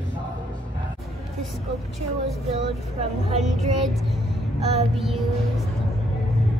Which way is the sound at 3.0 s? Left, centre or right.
Right.